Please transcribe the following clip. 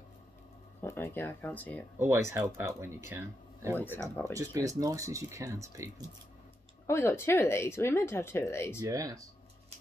Oh, yeah, I can't see it. Always help out when you can. Always help out when you can. Just be as nice as you can to people. Oh, we got two of these. We meant to have two of these. Yes.